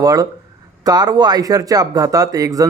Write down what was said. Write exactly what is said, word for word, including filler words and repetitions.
Car व आयशरच्या अपघातात एक जण.